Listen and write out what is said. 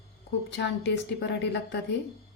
खूप छान टेस्टी पराठे लागतात हे.